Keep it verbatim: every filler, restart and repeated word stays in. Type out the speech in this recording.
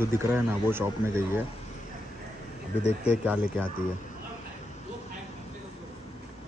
जो दिख रहा है ना, वो शॉप में गई है। अभी देखते हैं क्या लेके आती है।